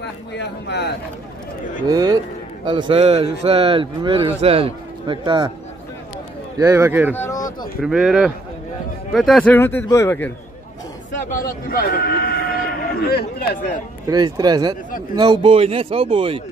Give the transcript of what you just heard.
Olha, Sérgio, Juscelio, primeiro, Juscelio. Como é que tá? E aí, vaqueiro? Primeira. Quanto é essa junta de boi, vaqueiro? Isso é barato demais, vaqueiro. 3.300. 3.300. Não, o boi, né? Só o boi.